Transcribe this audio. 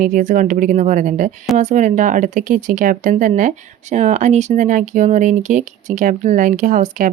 കണ്ടുപിടിക്കുന്നു പറയുന്നുണ്ട്. ഷാനവാസ് പറയുന്നുണ്ട് അടുത്ത കിച്ചൺ ക്യാപ്റ്റൻ തന്നെ അനീഷിനെ തന്നെ ആക്കിയോ എന്ന് പറയും. എനിക്ക് കിച്ചൺ ക്യാപ്റ്റൻ അല്ല, എനിക്ക് ഹൗസ് ക്യാപ്റ്റൻ.